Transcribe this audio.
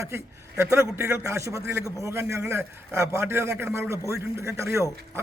എത്ര കുട്ടികൾക്ക് ആശുപത്രിയിലേക്ക് പോകാൻ ഞങ്ങളെ പാർട്ടി നേതാക്കന്മാരോട് പോയിട്ടുണ്ട് നിങ്ങൾക്കറിയോ?